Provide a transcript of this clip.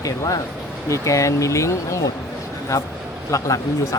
เกตว่ามีแกนมีลิงก์ทั้งหมดนะครับ หลักๆมีอยู่